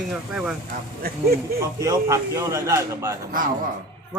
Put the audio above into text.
ได้วัน ครับ เขาเคี้ยวผักเคี้ยวอะไรได้สบายสบาย ข้าวอ่ะ